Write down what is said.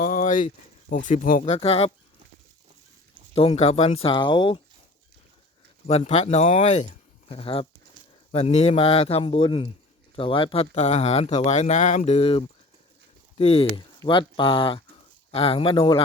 2566 นะครับ ตรงกับวันเสาร์ วันพระน้อยนะครับ วันนี้มาทำบุญถวายภัตตาหารถวายน้ำดื่ม ที่วัดป่า อ่างมโน